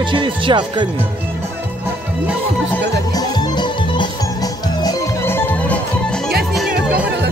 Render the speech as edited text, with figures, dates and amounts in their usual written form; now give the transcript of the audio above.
Через час конец. Не могу сказать. Я с ней не разговаривала.